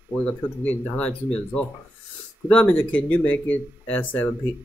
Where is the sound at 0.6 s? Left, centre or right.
Centre.